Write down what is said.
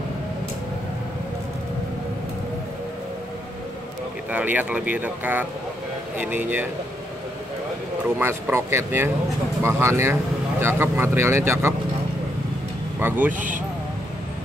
Kita lihat lebih dekat ininya, rumah sprocketnya, bahannya cakep, materialnya cakep, bagus.